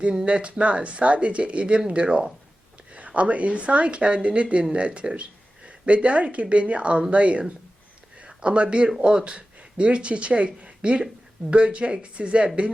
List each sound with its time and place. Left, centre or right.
0.0 s speech: centre
0.3 s speech: right